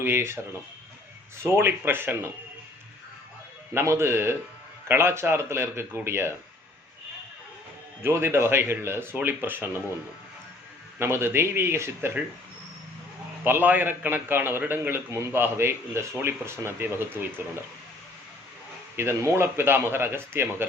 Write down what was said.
குருவே சரணம். சோழி பிரசன்னம் நமது கலாச்சாரத்தில் இருக்கக்கூடிய ஜோதிட வகைகளில் சோழி பிரசன்னமும் ஒன்று. நமது தெய்வீக சித்தர்கள் பல்லாயிரக்கணக்கான வருடங்களுக்கு முன்பாகவே இந்த சோழி பிரசன்னத்தை வகுத்து வைத்துள்ளனர். இதன் மூலப்பிதாமகர் அகஸ்திய.